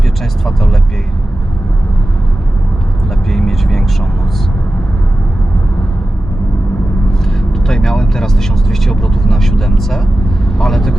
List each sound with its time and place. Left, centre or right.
0.4 s vehicle: centre
3.2 s vehicle: centre
7.3 s vehicle: centre